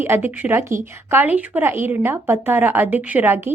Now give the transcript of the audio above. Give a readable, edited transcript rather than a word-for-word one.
ಅಧ್ಯಕ್ಷರಾಗಿ ಕಾಳೇಶ್ವರ ಈರಣ್ಣ ಪತ್ತಾರ ಅಧ್ಯಕ್ಷರಾಗಿ.